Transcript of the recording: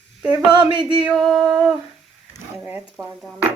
Devam ediyor. Evet, bardağımı.